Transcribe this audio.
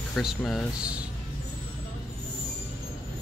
Christmas.